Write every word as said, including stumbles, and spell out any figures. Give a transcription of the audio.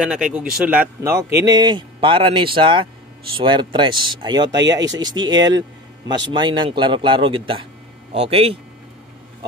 Na kay ko gisulat, no? Kini para ni sa Swertres. Ayaw taya sa S T L, mas may nang klaro-klaro gyud ta. Okay?